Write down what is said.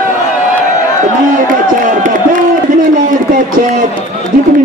कमाल का शॉट था, बहुत लायक था शॉट जितनी।